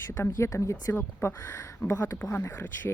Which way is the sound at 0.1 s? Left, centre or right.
Left.